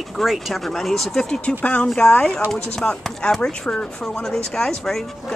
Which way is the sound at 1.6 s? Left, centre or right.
Left.